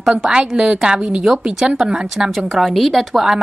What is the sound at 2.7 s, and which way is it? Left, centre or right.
Speech, centre.